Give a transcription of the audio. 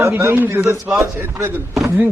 Videoyu Ben pizza izledim. Sipariş etmedim. Sizin